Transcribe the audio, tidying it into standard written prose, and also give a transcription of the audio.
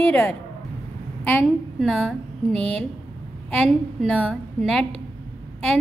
Mirror. N N nail, N N net, N.